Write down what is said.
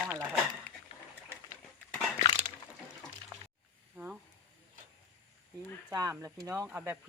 ຫັ້นล่ะค่ะ เอา ปิ้งจ้ามแล้วพี่น้อง เอาแบบ